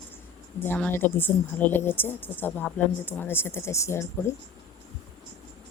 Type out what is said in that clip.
যে আমার এটা ভীষণ ভালো লেগেছে, তো তা ভাবলাম যে তোমাদের সাথে এটা শেয়ার করি।